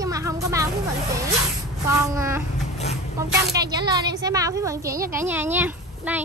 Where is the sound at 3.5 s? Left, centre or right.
Centre.